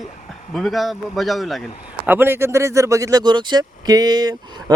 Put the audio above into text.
भूमिका बजावावी लागेल. आपण एकंदरीत जर बघितलं गोरक्षेप की